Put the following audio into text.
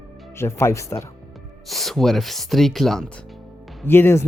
Że 5 star. Swerve Strickland. Jeden z